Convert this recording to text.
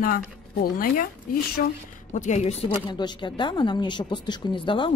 Она полная еще. Вот я ее сегодня дочке отдам, она мне еще пустышку не сдала.